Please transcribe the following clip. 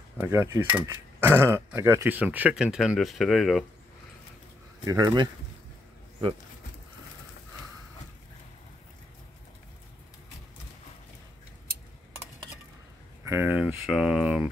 I got you some chicken tenders today, though. You heard me? Look. And some